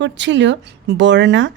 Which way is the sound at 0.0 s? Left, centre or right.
Right.